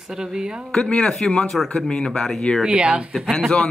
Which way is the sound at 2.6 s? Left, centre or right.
Centre.